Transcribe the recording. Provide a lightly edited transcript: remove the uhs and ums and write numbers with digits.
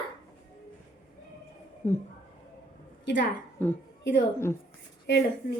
ಹ್ಞೂ. ಇದಾ? ಹ್ಞೂ. ಇದು. ಹೇಳು.